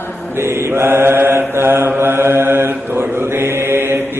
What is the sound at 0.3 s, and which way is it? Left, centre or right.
Mantra, right.